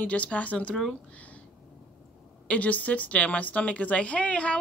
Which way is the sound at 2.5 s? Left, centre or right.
Left.